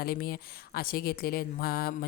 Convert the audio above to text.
मी असे घेतलेले आहेत.